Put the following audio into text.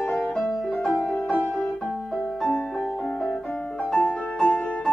(no speech)